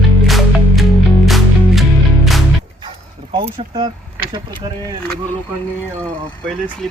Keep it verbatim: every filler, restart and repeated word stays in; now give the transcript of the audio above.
तर पाहू शकता कशा प्रकारे लेबर लोकांनी अ, पहिले स्लिप.